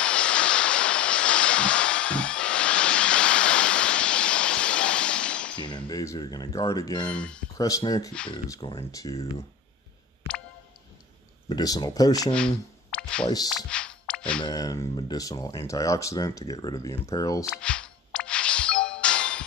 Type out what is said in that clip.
Tina and Daisy are going to guard again. Kresnik is going to Medicinal Potion twice, and then Medicinal Antioxidant to get rid of the imperils.